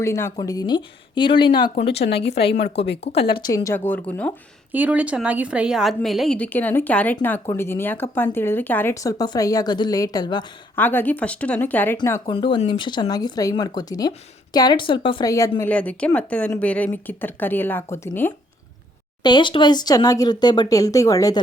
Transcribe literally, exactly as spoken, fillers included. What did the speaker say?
ಈರುಳ್ಳಿನ ಹಾಕ್ಕೊಂಡಿದ್ದೀನಿ. ಈರುಳ್ಳಿನ ಹಾಕ್ಕೊಂಡು ಚೆನ್ನಾಗಿ ಫ್ರೈ ಮಾಡ್ಕೋಬೇಕು, ಕಲರ್ ಚೇಂಜ್ ಆಗೋವರೆಗೂ. ಈರುಳ್ಳಿ ಚೆನ್ನಾಗಿ ಫ್ರೈ ಆದಮೇಲೆ ಇದಕ್ಕೆ ನಾನು ಕ್ಯಾರೆಟ್ನ ಹಾಕ್ಕೊಂಡಿದ್ದೀನಿ. ಯಾಕಪ್ಪ ಅಂತ ಹೇಳಿದ್ರೆ ಕ್ಯಾರೆಟ್ ಸ್ವಲ್ಪ ಫ್ರೈ ಆಗೋದು ಲೇಟ್ ಅಲ್ವಾ, ಹಾಗಾಗಿ ಫಸ್ಟು ನಾನು ಕ್ಯಾರೆಟ್ನ ಹಾಕ್ಕೊಂಡು ಒಂದು ನಿಮಿಷ ಚೆನ್ನಾಗಿ ಫ್ರೈ ಮಾಡ್ಕೋತೀನಿ. ಕ್ಯಾರೆಟ್ ಸ್ವಲ್ಪ ಫ್ರೈ ಆದಮೇಲೆ ಅದಕ್ಕೆ ಮತ್ತೆ ನಾನು ಬೇರೆ ಮಿಕ್ಕಿದ ತರಕಾರಿ ಎಲ್ಲ ಹಾಕ್ಕೋತೀನಿ. ಟೇಸ್ಟ್ ವೈಸ್ ಚೆನ್ನಾಗಿರುತ್ತೆ, ಬಟ್ ಹೆಲ್ತಿಗೆ ಒಳ್ಳೇದಲ್ಲ.